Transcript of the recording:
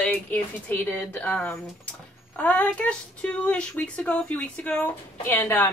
Leg amputated, I guess 2-ish weeks ago, a few weeks ago, and